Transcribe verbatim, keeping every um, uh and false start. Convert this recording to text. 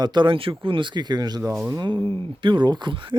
Таранчуку, ну скільки він ждав? Ну, півроку.